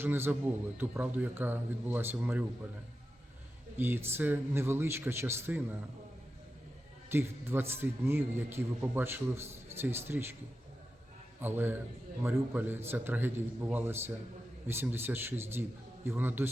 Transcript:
Не забули ту правду, яка відбулася в Маріуполі. І це невеличка частина тих 20 днів, які ви побачили в цій стрічці. Але в Маріуполі ця трагедія відбувалася 86 діб, і вона досі.